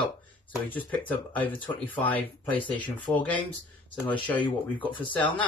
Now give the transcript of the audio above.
So we just picked up over 25 PlayStation 4 games. So I'm going to show you what we've got for sale now.